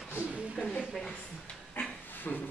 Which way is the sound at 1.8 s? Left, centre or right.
Left.